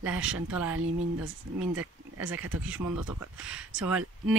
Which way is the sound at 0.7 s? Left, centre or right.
Right.